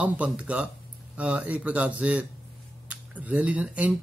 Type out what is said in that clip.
पंथ का एक प्रकार से रिलीजन।